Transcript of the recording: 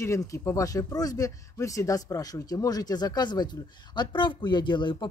Черенки по вашей просьбе, вы всегда спрашиваете, можете заказывать. Отправку я делаю по